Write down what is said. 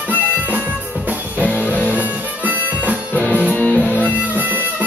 (no speech)